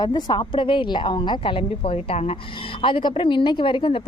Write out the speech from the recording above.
வந்து சாப்பிடவே இல்லை, அவங்க கிளம்பி போயிட்டாங்க. அதுக்கப்புறம் இன்னைக்கு வரைக்கும் இந்த